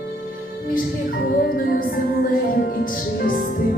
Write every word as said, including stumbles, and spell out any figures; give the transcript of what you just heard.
Між гріховною землею і чистим.